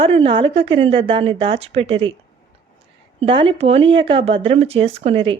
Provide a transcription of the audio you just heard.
వారు నాలుక క్రింద దాన్ని దాచిపెట్టిరి, దాని పోనీయక భద్రము చేసుకునిరి.